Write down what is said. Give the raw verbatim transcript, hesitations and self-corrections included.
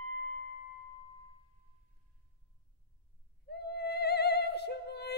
Ich